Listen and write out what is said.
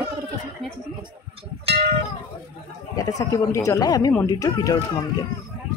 ইয়াতে চাকি বন্তি জ্বলাই আমি মন্দিৰটোৰ ভিতৰত সোমামগৈ।